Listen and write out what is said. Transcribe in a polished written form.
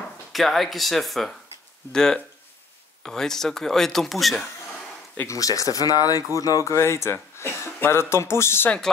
Kijk eens even. De... Hoe heet het ook weer? Oh ja, tompoezen. Ik moest echt even nadenken hoe het nou ook weer heette. Maar de tompoezen zijn klaar.